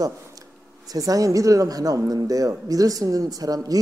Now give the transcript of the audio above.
세상에 믿을 놈 하나 없는데요. 믿을 수 있는 사람.